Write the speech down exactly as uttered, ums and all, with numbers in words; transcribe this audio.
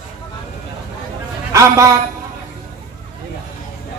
Empat.